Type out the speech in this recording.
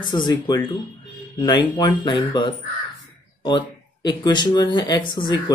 X is equal to 9.9 bar और equation 1 है x is equal.